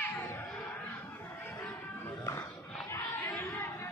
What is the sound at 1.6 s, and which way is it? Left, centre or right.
Music, left.